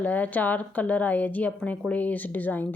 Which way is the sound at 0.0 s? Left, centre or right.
Left.